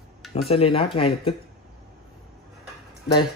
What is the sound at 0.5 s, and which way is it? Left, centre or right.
Speech, left.